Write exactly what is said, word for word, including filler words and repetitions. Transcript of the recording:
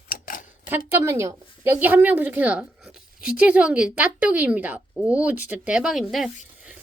잠깐만요. 여기 한 명 부족해서 기체 소환기 까똑이입니다. 오, 진짜 대박인데.